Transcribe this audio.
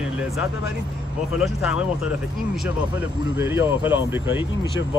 لذت ببرین. وافلاشون طعمای مختلفه. این می‌شه وافل blueberry یا وافل آمریکایی، این می‌شه.